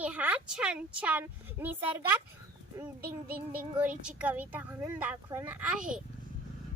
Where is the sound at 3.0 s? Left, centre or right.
Right.